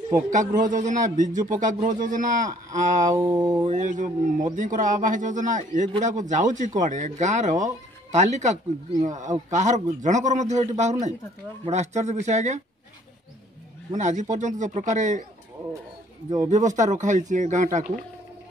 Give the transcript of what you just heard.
ପକ୍କା ଗୃହ ଯୋଜନା, ବିଜୁ ପକ୍କା ଗୃହ ଯୋଜନା ଆଉ ଏ ଯେଉଁ ମୋଦିଙ୍କର ଆବାସ ଯୋଜନା, ଏଗୁଡ଼ାକ ଯାଉଛି କୁଆଡ଼େ? ଗାଁର ତାଲିକା ଆଉ କାହାର ଜଣଙ୍କର ମଧ୍ୟ ଏଠି ବାହାରୁ ନାହିଁ। ବଡ଼ ଆଶ୍ଚର୍ଯ୍ୟ ବିଷୟ ଆଜ୍ଞା। ମାନେ ଆଜି ପର୍ଯ୍ୟନ୍ତ ଯେଉଁ ପ୍ରକାର ଯେଉଁ ଅବ୍ୟବସ୍ଥା ରଖାହେଇଛି ଏ ଗାଁଟାକୁ।